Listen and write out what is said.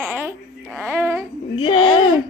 Yeah.